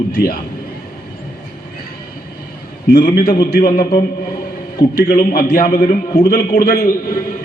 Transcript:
ബുദ്ധിയാണ്. നിർമ്മിത ബുദ്ധി വന്നപ്പം കുട്ടികളും അധ്യാപകരും കൂടുതൽ കൂടുതൽ.